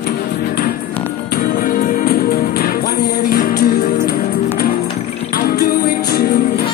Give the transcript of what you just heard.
Whatever you do, I'll do it too.